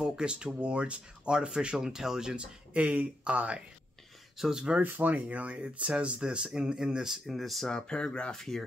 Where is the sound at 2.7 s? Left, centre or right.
Right.